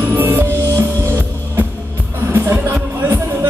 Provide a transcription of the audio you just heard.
จะได้ตามขอให้สนุก